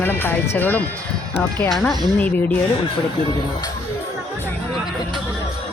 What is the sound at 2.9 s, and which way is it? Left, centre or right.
Speech, left.